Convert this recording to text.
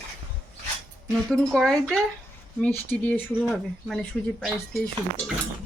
নতুন কড়াইতে মিষ্টি দিয়ে শুরু হবে, মানে সুজির পায়েস দিয়ে শুরু করবে।